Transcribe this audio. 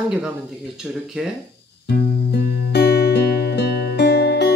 당겨가면 되겠죠. 이렇게.